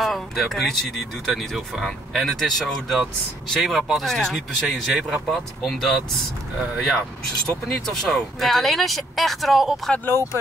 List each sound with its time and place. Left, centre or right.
0.0 s speech: centre
7.6 s speech: centre
10.0 s speech: left